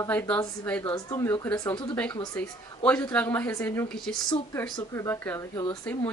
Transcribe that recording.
Vaidosas e vaidosos do meu coração, tudo bem com vocês? Hoje eu trago uma resenha de um kit super, super bacana que eu gostei muito.